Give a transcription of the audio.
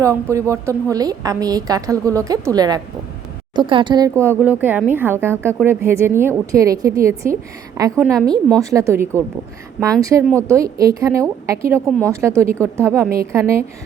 রং পরিবর্তন হলেই আমি এই কাঁঠালগুলোকে তুলে রাখবো। তো কাঁঠালের কোয়াগুলোকে আমি হালকা হালকা করে ভেজে নিয়ে উঠিয়ে রেখে দিয়েছি। এখন আমি মশলা তৈরি করব। মাংসের মতোই এইখানেও একই রকম মশলা তৈরি করতে হবে। আমি এখানে